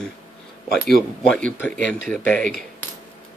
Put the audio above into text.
What you put into the bag.